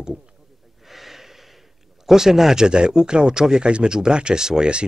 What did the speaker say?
Ko se nađe da je ukrao čovjeka između braće svoje,